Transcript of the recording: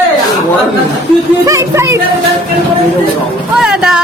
Side side. ও দাদা।